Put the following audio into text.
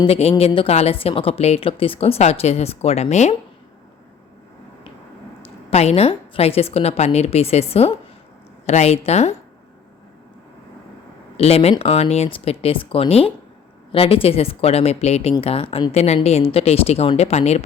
ఇంకెందుకు ఆలస్యం, ఒక ప్లేట్లోకి తీసుకొని సర్వ్ చేసేసుకోవడమే. పైన ఫ్రై చేసుకున్న paneer pieces, raita, lemon onions పెట్టేసుకొని రెడీ చేసేసుకోవడమే ప్లేట్. ఇంకా అంతేనండి, ఎంతో టేస్టీగా ఉండే పన్నీర్.